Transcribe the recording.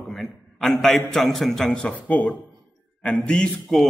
Document and type chunks and chunks of code. And these